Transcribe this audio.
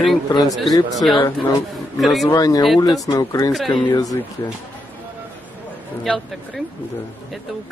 Транскрипция названия улиц на украинском языке. Ялта, Крым. Да. Это.